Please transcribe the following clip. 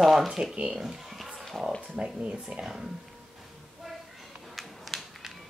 All I'm taking. It's called magnesium.